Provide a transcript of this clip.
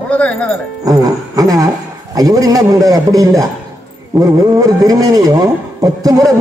ஆனா இவர் என்ன பண்றாரு? அப்படி இல்லை, இவர் ஒவ்வொரு திருமேனியும் 10 முறை.